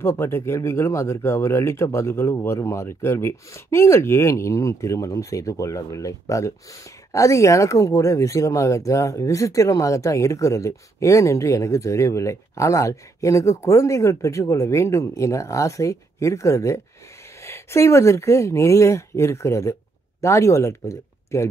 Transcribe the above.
எழுப்பப்பட்ட கேள்விகளும் அதற்கு அவர் அளித்த பதில்களும் வருமாறு. கேள்வி: நீங்கள் ஏன் இன்னும் திருமணம் செய்து கொள்ளவில்லை? பதில்: அது எனக்கும் கூட விசித்திரமாகத்தான் இருக்கிறது. ஏன் என்று எனக்கு தெரியவில்லை. ஆனால் எனக்கு குழந்தைகள் பெற்றுக்கொள்ள வேண்டும் என ஆசை இருக்கிறது. செய்வதற்கு நிறைய இருக்கிறது. தாடி வளர்ப்பது. கேள்வி.